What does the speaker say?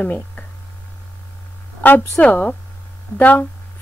Observe the